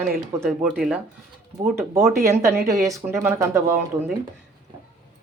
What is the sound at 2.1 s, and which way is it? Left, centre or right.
A woman's voice, centre.